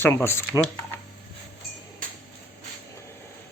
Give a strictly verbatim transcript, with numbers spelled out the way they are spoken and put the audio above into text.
Bastık mı?